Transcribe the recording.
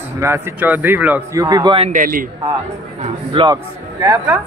Rashi Chaudhary vlogs, UP boy in Delhi. हाँ। Vlogs. क्या है आपका?